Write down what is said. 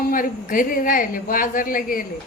सोमवारी घरी राहिले, बाजारला गेले.